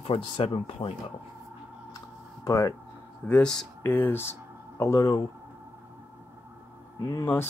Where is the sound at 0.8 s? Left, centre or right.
Left.